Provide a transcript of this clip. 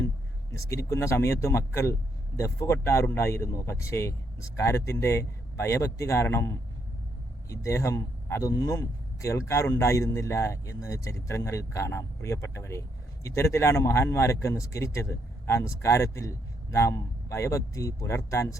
നിസ്കരിക്കുന്ന സമയത്ത് മക്കൾ ദഫ് കൊട്ടാറുണ്ടായിരുന്നു. പക്ഷേ നിസ്കാരത്തിന്റെ ഭയഭക്തി കാരണം ഇദ്ദേഹം അതൊന്നും കേൾക്കാറുണ്ടായിരുന്നില്ല എന്ന് ചരിത്രങ്ങളിൽ കാണാം. പ്രിയപ്പെട്ടവരെ, ഇത്തരത്തിലാണ് മഹാന്മാരൊക്കെ നിസ്കരിച്ചത്. ആ നിസ്കാരത്തിൽ നാം ഭയഭക്തി പുലർത്താൻ.